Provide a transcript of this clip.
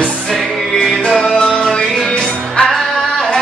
Say the least. I